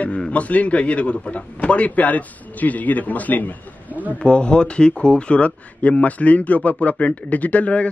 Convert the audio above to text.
Muslin का ये देखो दुपट्टा, बड़ी प्यारी चीज है। ये देखो मसलिन में बहुत ही खूबसूरत, ये मसलिन के ऊपर पूरा प्रिंट डिजिटल रहेगा।